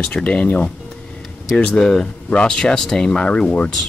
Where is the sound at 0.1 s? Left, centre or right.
Left.